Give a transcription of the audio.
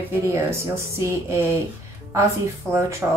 Videos, you'll see a Aussie Floetrol